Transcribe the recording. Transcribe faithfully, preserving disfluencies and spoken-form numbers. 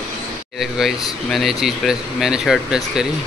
ये देखो गाइस, मैंने ये चीज़ प्रेस, मैंने शर्ट प्रेस करी।